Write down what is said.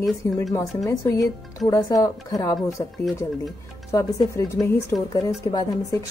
इस ह्यूमिड मौसम में, सो ये थोड़ा सा ख़राब हो सकती है जल्दी। सो आप इसे फ्रिज में ही स्टोर करें। उसके बाद हम इसे एक